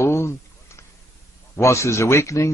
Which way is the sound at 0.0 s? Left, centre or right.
Left.